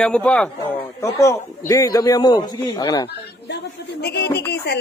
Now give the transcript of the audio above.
Mo pa. Oh, topo. Di, damihan mo. Sige. Akin na. Tigay-tigay sa.